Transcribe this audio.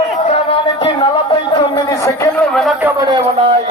స్థానానికి 49 సెకండ్లు వెనకబడే ఉన్నాయి.